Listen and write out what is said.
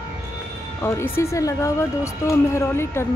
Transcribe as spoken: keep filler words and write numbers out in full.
और इसी से लगा हुआ दोस्तों मेहरौली टर्मिनल।